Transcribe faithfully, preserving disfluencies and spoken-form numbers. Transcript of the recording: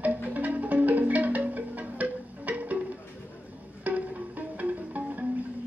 (no speech)